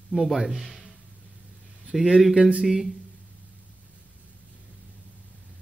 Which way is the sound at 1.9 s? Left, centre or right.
Centre.